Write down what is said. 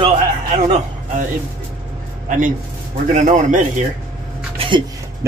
So I don't know. I mean, we're gonna know in a minute here.